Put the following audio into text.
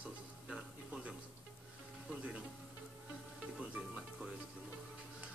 そうそう。だから一本背もそう。一本背でも、一本背、まあ、こういう時でも。